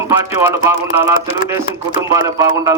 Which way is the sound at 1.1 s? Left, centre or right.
Left.